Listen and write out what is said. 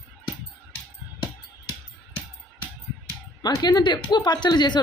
మాకేంటంటే ఎక్కువ పచ్చళ్ళు చేసే.